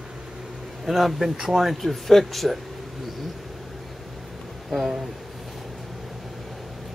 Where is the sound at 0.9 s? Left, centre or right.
Centre.